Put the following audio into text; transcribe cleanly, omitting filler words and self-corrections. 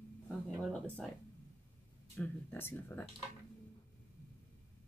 Okay, what about this side? That's enough of that.